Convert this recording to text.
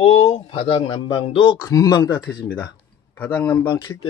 바닥 난방도 금방 따뜻해집니다. 바닥 난방 킬 때.